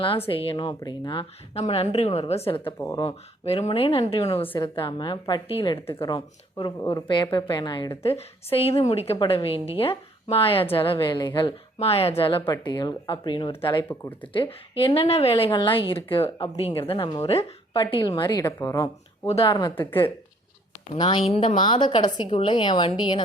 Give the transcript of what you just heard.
செய்யணும் அப்படின்னா நம்ம நன்றி உணர்வை செலுத்த போகிறோம். வெறுமனே நன்றி உணர்வு செலுத்தாமல் பட்டியல் எடுத்துக்கிறோம். ஒரு பேப்பர் பேனா எடுத்து செய்து முடிக்கப்பட வேண்டிய மாயாஜால வேலைகள், மாயாஜால பட்டியல் அப்படின்னு ஒரு தலைப்பு கொடுத்துட்டு என்னென்ன வேலைகள்லாம் இருக்குது அப்படிங்கிறத நம்ம ஒரு பட்டியல் மாதிரி இட போகிறோம். உதாரணத்துக்கு நான் இந்த மாத கடைசிக்குள்ளே என் வண்டியை நான்